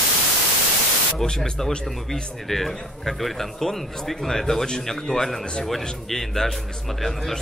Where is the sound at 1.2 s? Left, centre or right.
Left.